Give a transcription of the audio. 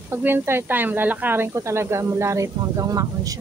Pag winter time, lalakarin ko talaga mula rito hanggang Ma On Shan.